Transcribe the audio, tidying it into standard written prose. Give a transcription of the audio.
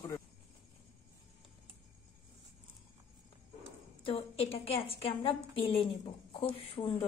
তো এটাকে আজকে আমরা বেলে নেব খুব সুন্দর।